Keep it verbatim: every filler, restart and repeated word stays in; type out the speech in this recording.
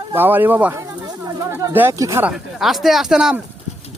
বাবা রে বাবা, দেখ কি খারাপ। আস্তে আস্তে নাম।